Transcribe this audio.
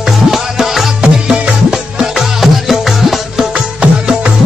(no speech)